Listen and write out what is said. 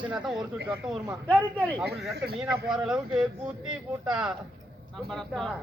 தான் ஒரு சொட்டு ரத்தம் வருமா? சரி சரி. அவளுக்கு ரத்தம் வீணா போற அளவுக்கு குத்தி போட்டா. நம்ம ரத்தம்.